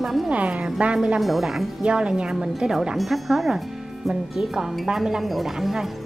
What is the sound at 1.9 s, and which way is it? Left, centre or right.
Speech, right.